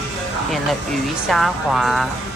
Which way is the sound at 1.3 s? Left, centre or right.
Centre.